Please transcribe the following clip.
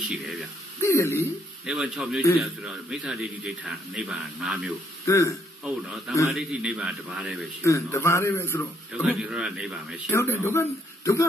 ရှိတယ်ဗျ သိတယ်လေ နိဗ္ဗာန်6မျိုးရှိတယ်ဆိုတော့မိစ္ဆာဒိဋ္ဌိဒိဋ္ဌနိဗ္ဗာန်5မျိုး ဟုတ်နော်သမ္မာဒိဋ္ဌိနိဗ္ဗာန်တပါးတည်းပဲရှိတယ် တပါးတည်းပဲဆိုတော့ ဒုက္ခနိရောဓနိဗ္ဗာန်ပဲရှိ ဟုတ်တယ်ဒုက္ခ